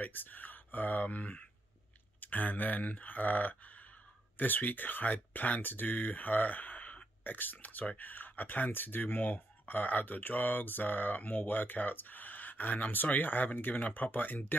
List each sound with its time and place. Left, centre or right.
0.0 s speech: left